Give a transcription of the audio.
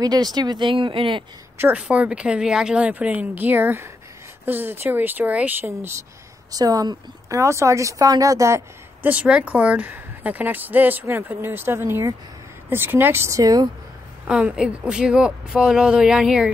We did a stupid thing and it jerked forward because we accidentally put it in gear. Those are the two restorations. So, and also I just found out that this red cord that connects to this, we're going to put new stuff in here. This connects to, if you go follow it all the way down here,